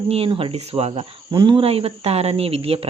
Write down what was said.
ಆಜ್ಞೆಯನ್ನು ಹೊರಡಿಸುವಾಗ 356ನೇ ವಿಧಿಯ.